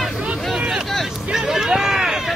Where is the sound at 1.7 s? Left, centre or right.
Centre.